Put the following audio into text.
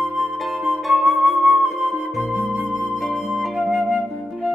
(no speech)